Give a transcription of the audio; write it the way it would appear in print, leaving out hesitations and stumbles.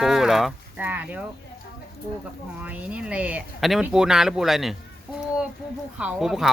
ปูเหรอ จ้าเดี๋ยวปูกับหอยนี่แหละ อันนี้มันปูนาหรือปูอะไรเนี่ย ปูภูเขา ปูภูเขา